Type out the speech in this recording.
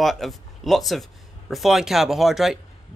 Of lots of refined carbohydrate,